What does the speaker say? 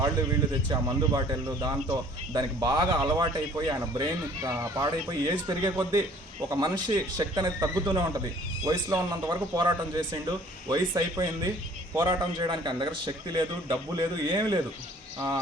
వాళ్ళు వీళ్ళు తెచ్చి ఆ మందు బాటిళ్ళు దాంతో దానికి బాగా అలవాటైపోయి ఆయన బ్రెయిన్ పాడైపోయి ఏజ్ పెరిగే కొద్దీ ఒక మనిషి శక్తి అనేది తగ్గుతూనే ఉంటుంది. వయసులో ఉన్నంత వరకు పోరాటం చేసిండు, వయసు అయిపోయింది, పోరాటం చేయడానికి ఆయన దగ్గర శక్తి లేదు, డబ్బు లేదు, ఏమి లేదు.